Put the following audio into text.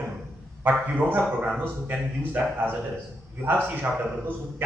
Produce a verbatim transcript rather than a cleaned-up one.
But you don't have programmers who can use that as it is. You have C sharp developers who can.